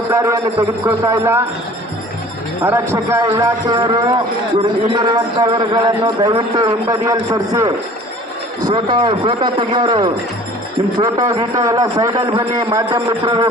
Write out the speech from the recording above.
ಜವಾಬ್ದಾರಿಯನ್ನು ತೆಗೆದುಕೊಳ್ತಾ ಇಲ್ಲ. ಆರಕ್ಷಕ ಇಲಾಖೆಯವರು ಇಲ್ಲಿರುವಂತವರುಗಳನ್ನು ದಯವಿಟ್ಟು ಹಿಂಬದಿಯಲ್ಲಿ ಸರಿಸಿ. ಫೋಟೋ ತೆಗೆಯೋರು, ನಿಮ್ಮ ಫೋಟೋ ಗೀಟೋ ಎಲ್ಲ ಸೈಡಲ್ಲಿ ಬನ್ನಿ. ಮಾಧ್ಯಮ ಮಿತ್ರರು.